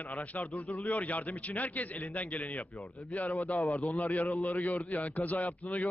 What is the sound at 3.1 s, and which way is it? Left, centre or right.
A man's voice, left.